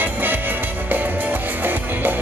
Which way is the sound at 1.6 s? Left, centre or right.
Right.